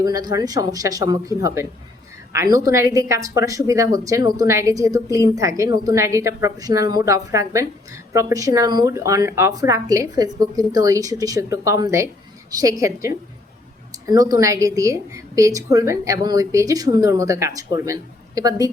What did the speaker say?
বিভিন্ন ধরনের সমস্যার সম্মুখীন হবেন। আর নতুন আইডি দিয়ে কাজ করার সুবিধা হচ্ছে, নতুন আইডি যেহেতু ক্লিন থাকে, নতুন আইডিটা professional mode of রাখবেন। Professional mode on of রাখলে ফেসবুক কিন্তু ওই ইস্যু টিস্যু একটু কম দেয়। সেক্ষেত্রে নতুন আইডি দিয়ে পেজ খুলবেন এবং ওই পেজে সুন্দর মতো কাজ করবেন। এবার।